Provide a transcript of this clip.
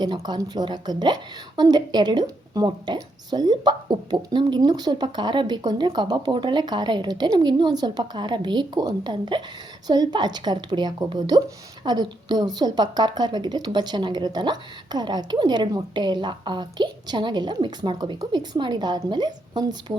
ನಾವು ಕಾರ್ನ್ಫ್ಲೋರ್ ಹಾಕಿದ್ರೆ ಒಂದು 2 ಮೊಟ್ಟೆ, ಸ್ವಲ್ಪ ಉಪ್ಪು. ನಮ್ಗೆ ಇನ್ನೂ ಸ್ವಲ್ಪ ಖಾರ ಬೇಕು ಅಂದರೆ ಕಬಾಬ್ ಪೌಡ್ರಲ್ಲೇ ಖಾರ ಇರುತ್ತೆ, ನಮ್ಗೆ ಇನ್ನೂ ಒಂದು ಸ್ವಲ್ಪ ಖಾರ ಬೇಕು ಅಂತಂದರೆ ಸ್ವಲ್ಪ ಅಚ್ಚ ಖಾರದ ಪುಡಿ ಹಾಕ್ಕೋಬೋದು. ಅದು ಸ್ವಲ್ಪ ಖಾರ ಖಾರವಾಗಿದ್ದರೆ ತುಂಬ ಚೆನ್ನಾಗಿರುತ್ತಲ್ಲ. ಖಾರ ಹಾಕಿ ಒಂದೆರಡು ಮೊಟ್ಟೆ ಎಲ್ಲ ಹಾಕಿ ಚೆನ್ನಾಗೆಲ್ಲ ಮಿಕ್ಸ್ ಮಾಡ್ಕೋಬೇಕು. ಮಿಕ್ಸ್ ಮಾಡಿದಾದಮೇಲೆ ಒಂದು ಸ್ಪೂನ್.